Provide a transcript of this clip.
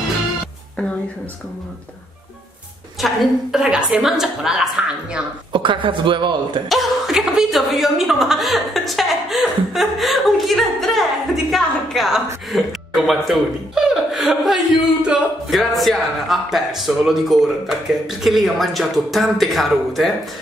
No, io sono sconvolta. Cioè, ragazzi, hai mangiato la lasagna? Ho cacato due volte. Ho capito, figlio mio, ma cioè, 1,3 kg di cacca. Con mattoni. Aiuto! Graziana ha perso, ve lo dico ora perché. Perché lei ha mangiato tante carote.